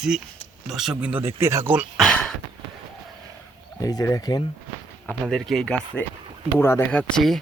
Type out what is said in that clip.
দর্শকবৃন্দ দেখতে থাকুন। এই যে দেখেন, আপনাদেরকে এই গাছে গোড়া দেখাচ্ছি।